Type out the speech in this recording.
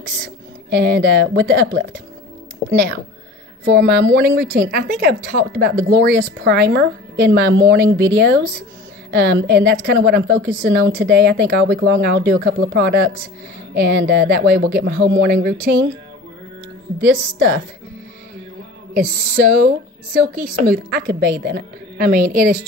And with the Uplift. Now, for my morning routine, I think I've talked about the Gloreous Primer in my morning videos. And that's kind of what I'm focusing on today. I think all week long I'll do a couple of products, and that way we'll get my whole morning routine. This stuff is so silky smooth. I could bathe in it. I mean, it is